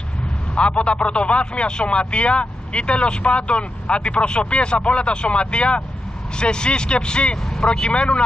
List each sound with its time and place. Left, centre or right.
0.6 s speech: left